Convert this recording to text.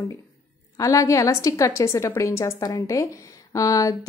అలాగే elastic cut చేసేటప్పుడు ఏం చేస్తారంటే